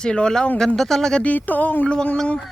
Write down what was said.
Si Lola, oh, ang ganda talaga dito. Oh, ang luwang ng